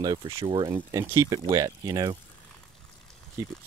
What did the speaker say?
Know for sure, and keep it wet, you know. Keep